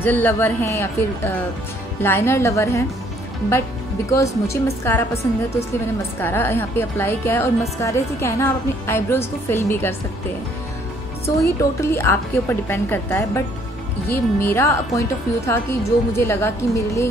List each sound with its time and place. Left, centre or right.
0.0 s a woman's voice: centre
4.1 s a woman's voice: centre
11.2 s a woman's voice: centre